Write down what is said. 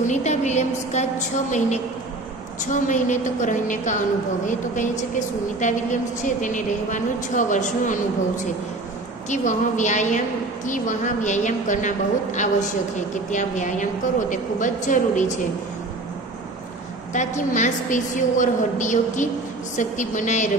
Sunita Williams का 6 महीने तक रहने का अनुभव है. તો કહે છે કે સુનિતા વિલિયમ્સ છે તેને રહેવાનો 6 વર્ષનો અનુભવ છે. कि वहाँ व्यायाम करना बहुत आवश्यक है, કે ત્યાં વ્યાયામ કરવો તે ખૂબ જ જરૂરી છે. ताकि मांसपेशियों और हड्डियों की शक्ति बनाए.